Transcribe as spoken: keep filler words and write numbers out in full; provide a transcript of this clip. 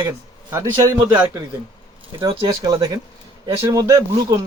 দেখেন খাদি শাড়ির মধ্যে আরেকটা ডিজাইন, এটা হচ্ছে অ্যাশ কালার। দেখেন অ্যাশের মধ্যে ব্লু।